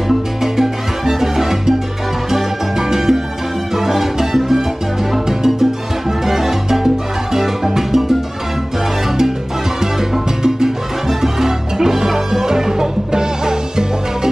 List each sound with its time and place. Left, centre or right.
0.4 s salsa music: centre
3.7 s music: centre
10.4 s salsa music: centre